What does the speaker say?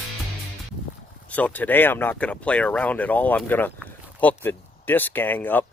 So today I'm not going to play around at all. I'm going to hook the Discgang up.